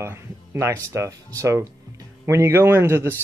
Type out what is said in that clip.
Nice stuff. So when you go into the